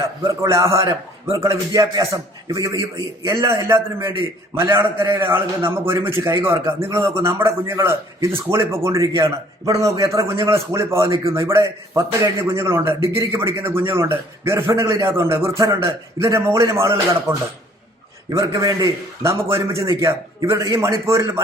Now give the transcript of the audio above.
ഇവർക്കുള്ള ആഹാരം, ഇവർക്കുള്ള വിദ്യാഭ്യാസം, എല്ലാത്തിനും വേണ്ടി മലയാളക്കരയിലെ ആളുകൾ നമുക്ക് ഒരുമിച്ച് കൈകോർക്കാം. നിങ്ങൾ നോക്കൂ, നമ്മുടെ കുഞ്ഞുങ്ങൾ ഇന്ന് സ്കൂളിൽ പോയിക്കൊണ്ടിരിക്കുകയാണ്. ഇവിടെ നോക്കൂ, എത്ര കുഞ്ഞുങ്ങൾ സ്കൂളിൽ പോകാൻ നിൽക്കുന്നു. ഇവിടെ 10 കഴിഞ്ഞ കുഞ്ഞുങ്ങളുണ്ട്, ഡിഗ്രിക്ക് പഠിക്കുന്ന കുഞ്ഞുങ്ങളുണ്ട്, ഗർഭിണികളിനകത്തുണ്ട്, വൃദ്ധരുണ്ട്, ഇതിന്റെ മുകളിലും ആളുകൾ കിടപ്പുണ്ട്. ഇവർക്ക് വേണ്ടി നമുക്ക് ഒരുമിച്ച് നിൽക്കാം. ഇവരുടെ ഈ മണിപ്പൂരിൽ.